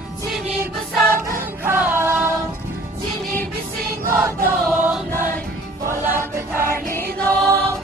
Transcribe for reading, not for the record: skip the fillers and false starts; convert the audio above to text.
Chini bwsak wngkha, chini bisingo tongnai Phola Kwtharni nok.